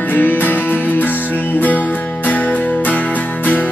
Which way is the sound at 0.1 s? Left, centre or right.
Left.